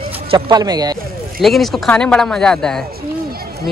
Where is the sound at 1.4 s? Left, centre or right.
Centre.